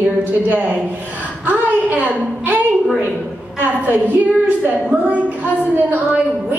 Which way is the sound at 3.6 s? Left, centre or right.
Right.